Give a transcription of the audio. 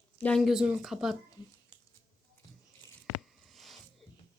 Ben gözümü kapattım.